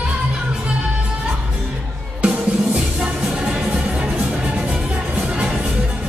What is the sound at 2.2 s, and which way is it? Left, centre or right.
Music, right.